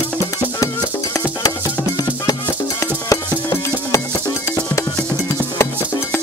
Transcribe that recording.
(no speech)